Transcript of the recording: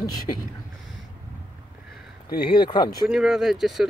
Crunchy. Can you hear the crunch? Wouldn't you rather just sort